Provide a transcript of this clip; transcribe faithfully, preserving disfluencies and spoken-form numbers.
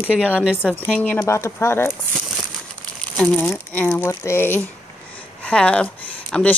Give your honest opinion about the products and, and what they have. I'm just